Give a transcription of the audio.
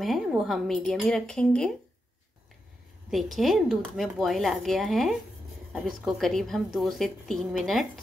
है वो हम मीडियम ही रखेंगे। देखिए दूध में बॉयल आ गया है। अब इसको करीब हम 2 से 3 मिनट।